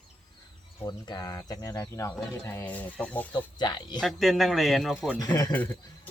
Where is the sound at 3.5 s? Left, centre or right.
Centre.